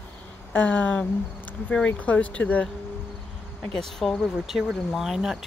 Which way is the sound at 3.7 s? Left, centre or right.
Centre.